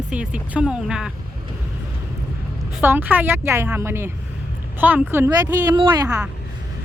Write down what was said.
40 ชั่วโมงนะคะ สองค่ายยักษ์ใหญ่ค่ะมื้อนี้ พร้อมขึ้นเวทีมวยค่ะ